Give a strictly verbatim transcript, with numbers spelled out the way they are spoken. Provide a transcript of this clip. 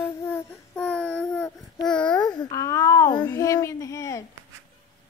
Ow, you hit me in the head.